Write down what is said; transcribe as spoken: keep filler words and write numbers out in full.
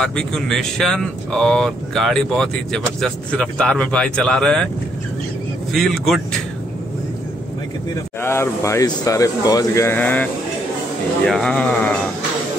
Barbeque Nation और गाड़ी बहुत ही जबरदस्त रफ्तार में भाई चला रहे हैं, फील गुड। भाई कितनी यार भाई सारे पहुंच गए हैं यहाँ।